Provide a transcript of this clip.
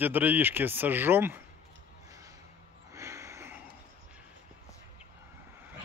Дровишки сожжем.